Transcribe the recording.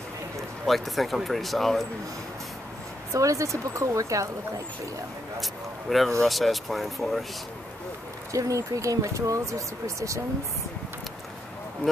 I like to think I'm pretty solid. So what does a typical workout look like for you? Whatever Russ has planned for us. Do you have any pregame rituals or superstitions?